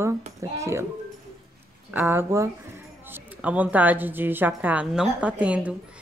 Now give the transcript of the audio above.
Tá aqui, ó. Água. A vontade de jacá não tá tendo.